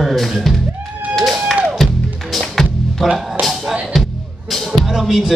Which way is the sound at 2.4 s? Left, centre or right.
Centre.